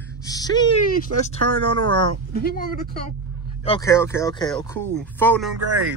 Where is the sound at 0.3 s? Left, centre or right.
Centre.